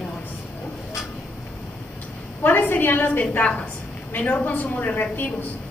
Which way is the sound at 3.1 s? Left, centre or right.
Left.